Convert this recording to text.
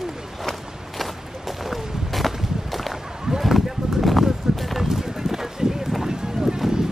Я тебя попросила сфотографировать, это железный.